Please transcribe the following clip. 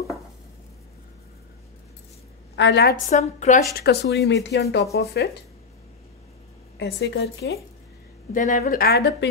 I'll add some crushed kasuri methi on top of it. ऐसे करके. Then I will add a